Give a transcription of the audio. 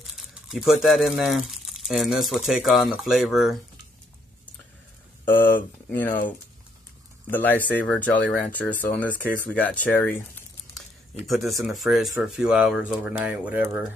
You put that in there, and this will take on the flavor of, you know, the Lifesaver Jolly Rancher. So in this case, we got cherry. You put this in the fridge for a few hours overnight, whatever.